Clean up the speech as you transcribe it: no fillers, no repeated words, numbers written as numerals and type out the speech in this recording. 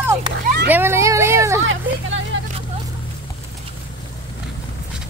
Llévenla, llévenla, llévenla.